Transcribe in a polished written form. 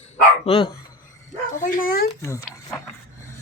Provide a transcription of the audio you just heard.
Ah. Okay na yan?